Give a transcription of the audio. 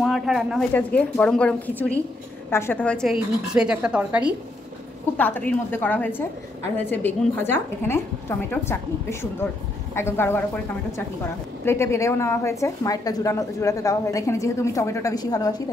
আঠা রান্না হয়েছে আজকে, গরম গরম খিচুড়ি, তার সাথে হয়েছে এই মিক্স ভেজ একটা তরকারি, খুব তাড়াতাড়ির মধ্যে করা হয়েছে। আর হয়েছে বেগুন ভাজা, এখানে টমেটোর চাটনি, বেশ সুন্দর একদম গাঢ় গাঢ় করে টমেটোর চাটনি করা হয়েছে। প্লেটে বেড়েও নেওয়া হয়েছে, মায়েরটা জুড়াতে দেওয়া হয়েছে। এখানে যেহেতু আমি টমেটোটা বেশি ভালোবাসি,